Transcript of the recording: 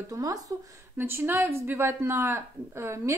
Эту массу начинаю взбивать на